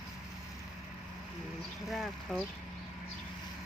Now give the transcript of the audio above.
รากเขา